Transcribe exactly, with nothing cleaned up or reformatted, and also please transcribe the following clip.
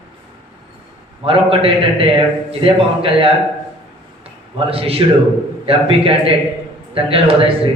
మరొకటి ఏంటంటే, ఇదే పవన్ కళ్యాణ్ వాళ్ళ శిష్యుడు ఎంపీ క్యాండిడేట్ తంగెళ్ల ఉదయశ్రీ.